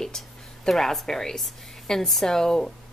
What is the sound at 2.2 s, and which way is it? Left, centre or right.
Speech, centre.